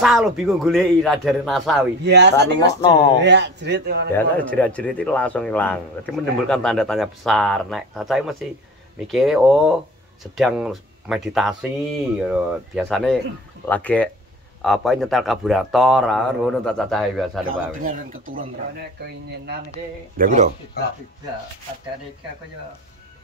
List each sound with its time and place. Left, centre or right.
0.0 s speech: centre
2.0 s a man's voice: right
2.8 s speech: centre
3.2 s a man's voice: right
4.1 s speech: centre
17.5 s speech: right
20.2 s speech: right